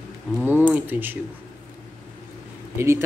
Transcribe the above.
Muito antigo. Ele tá